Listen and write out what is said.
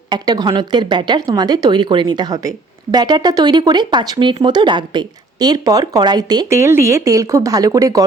একটা ঘনত্বের ব্যাটার তোমাদের তৈরি করে নিতে হবে। ব্যাটারটা তৈরি করে 5 মিনিট মতো রাখবে। এরপর কড়াইতে তেল দিয়ে তেল খুব ভালো করে গরম।